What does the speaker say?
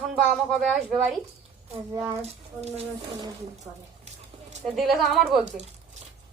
এখন বাবা মা কবে আসবে বাড়ি? আর 15-16 দিন পরে। তা দিলে তো আমার বকবে।